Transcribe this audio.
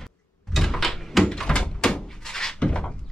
(no speech)